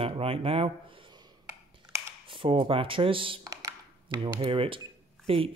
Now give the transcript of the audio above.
That right now. 4 batteries, and you'll hear it beep.